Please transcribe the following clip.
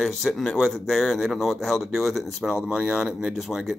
They're sitting with it there, and they don't know what the hell to do with it, and spend all the money on it, and they just want to get